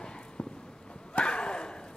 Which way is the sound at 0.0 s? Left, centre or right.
Left.